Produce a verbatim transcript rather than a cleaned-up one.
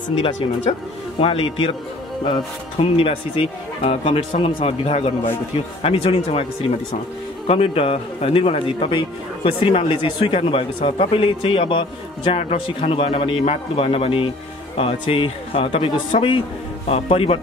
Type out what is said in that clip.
निवासी हुनुहुन्छ। उहाँले तीर्थ थुम निवासी चाहिँ कमरेड सङ्गमसँग विवाह गर्नुभएको थियो। हामी जोडिन्छौँ उहाँको श्रीमतीसँग। कमरेड निर्मलाजी, तपाईँको श्रीमानले चाहिँ स्वीकार्नु भएको छ, तपाईँले चाहिँ अब जाँड रक्सी खानु भएन भने, मात्नु भएन भने चाहिँ तपाईँको सबै परिवर्तन।